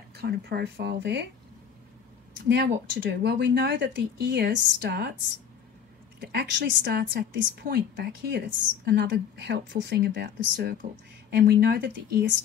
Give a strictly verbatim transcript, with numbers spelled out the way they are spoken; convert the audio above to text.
Kind of profile there. Now what to do? Well, we know that the ear starts, it actually starts at this point back here. That's another helpful thing about the circle. And we know that the ear